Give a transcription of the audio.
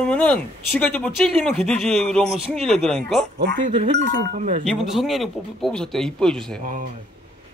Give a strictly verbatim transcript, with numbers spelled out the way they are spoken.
그러면은 지가 이제 뭐 찔리면 개돼지 이러면 승질 내더라니까. 업데이트를 해주시고 판매하시는 이분도 성렬이 뽑, 뽑으셨대요. 이뻐해 주세요. 아.